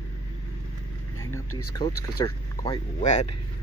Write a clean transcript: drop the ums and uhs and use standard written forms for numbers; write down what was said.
Hang up these coats because they're quite wet.